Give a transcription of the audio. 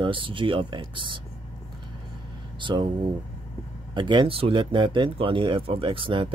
G of x. So, again, sulat natin kung ano yung f of x natin.